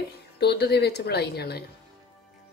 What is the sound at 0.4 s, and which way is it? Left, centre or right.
Speech, left.